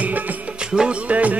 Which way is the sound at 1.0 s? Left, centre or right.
Right.